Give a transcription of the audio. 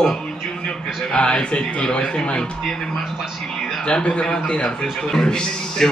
Ay, se tiró ese man. Tiene más facilidad. Ya empezaron a tirar. Qué